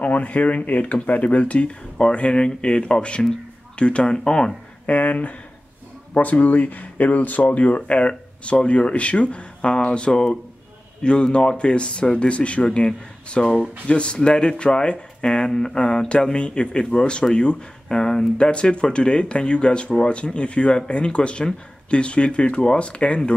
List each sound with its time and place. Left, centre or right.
0.0 s speech: left
4.8 s speech: left